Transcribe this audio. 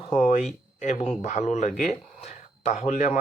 হয় এবং ভালো লাগে তাহলে।